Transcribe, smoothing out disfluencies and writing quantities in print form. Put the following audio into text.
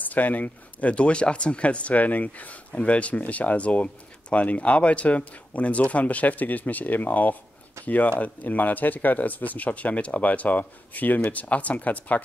Durch Achtsamkeitstraining, in welchem ich also vor allen Dingen arbeite. Und insofern beschäftige ich mich eben auch hier in meiner Tätigkeit als wissenschaftlicher Mitarbeiter viel mit Achtsamkeitspraxis.